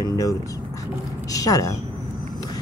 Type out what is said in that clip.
Notice. Shut up.